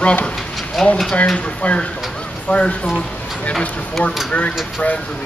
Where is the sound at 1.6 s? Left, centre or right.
Left.